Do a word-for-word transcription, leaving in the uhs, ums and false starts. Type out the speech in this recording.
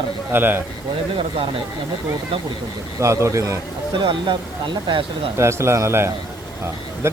അല്ലേ? പുഴയിൽ കിടന്ന സാധനമാണ്, നമ്മൾ തോട്ടിട്ടാ പിടിക്കുന്നത്. ആ, തോട്ടിൽ നിന്ന്. അസല് നല്ല നല്ല ടേസ്റ്റുള്ള സാധനം. ടേസ്റ്റിലാണല്ലേ? ആ, ഇതൊക്കെ.